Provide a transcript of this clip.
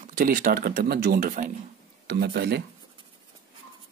तो चलिए स्टार्ट करते हैं अपना जोन रिफाइनिंग। तो मैं पहले